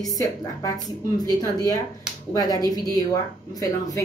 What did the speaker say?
7 la, pati m vle tande a, ou pa gade videyo a, m fè l an ven.